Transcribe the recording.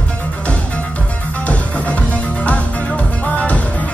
I feel fine.